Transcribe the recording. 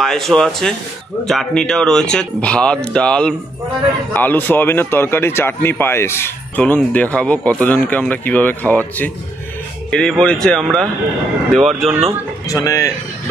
পায়েসও আছে, চাটনিটাও রয়েছে, ভাত, ডাল, আলু সয়াবিনের তরকারি, চাটনি, পায়েস। চলুন দেখাবো কতজনকে আমরা কিভাবে খাওয়াচ্ছি। বেরিয়ে পড়েছে আমরা দেওয়ার জন্য। পিছনে।